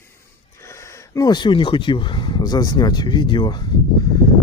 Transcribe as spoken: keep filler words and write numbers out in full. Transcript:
Ну, а сьогодні хотів зазняти відео.